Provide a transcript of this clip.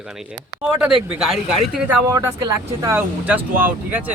ওখানে গিয়ে। আবহাওয়াটা দেখবে, গাড়ি থেকে যে আবহাওয়াটা আজকে লাগছে তা জাস্ট ওয়াও, ঠিক আছে।